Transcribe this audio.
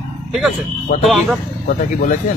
ঠিক আছে? তো আমরা কথা কি বলেছেন?